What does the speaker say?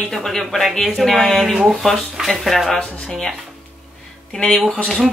Porque por aquí tiene dibujos. Espera, vamos a enseñar. Tiene dibujos, es un